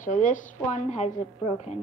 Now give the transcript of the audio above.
So this one has it broken.